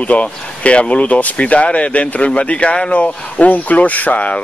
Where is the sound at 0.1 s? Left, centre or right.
Left.